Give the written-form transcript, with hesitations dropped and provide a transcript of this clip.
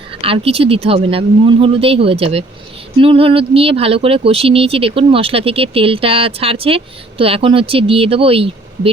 আর কিছু দিতে হবে না, নুন হলুদেই হয়ে যাবে। নুন হলুদ নিয়ে ভালো করে কষিয়ে নিয়েছি। দেখুন মশলা থেকে তেলটা ছাড়ছে। তো এখন হচ্ছে দিয়ে দেবো ওই।